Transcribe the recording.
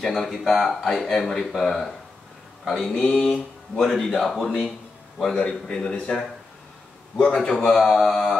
Channel kita I Am Reaper. Kali ini gue ada di dapur nih, warga Reaper Indonesia. Gue akan coba.